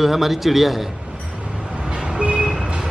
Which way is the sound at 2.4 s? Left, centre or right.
Right.